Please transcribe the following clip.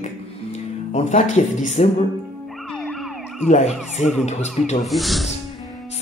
On 30th December, Eli is having hospital visits.